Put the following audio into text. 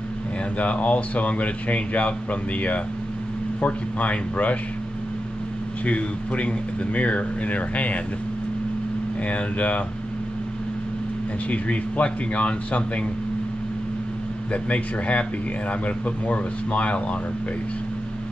And also I'm going to change out from the porcupine brush to putting the mirror in her hand, and she's reflecting on something that makes her happy, and I'm going to put more of a smile on her face.